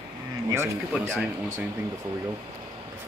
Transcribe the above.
You know how much people die? Want to say anything before we go?